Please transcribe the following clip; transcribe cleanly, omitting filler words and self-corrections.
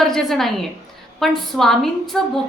गरजेचं नाहीये, पण स्वामींचं.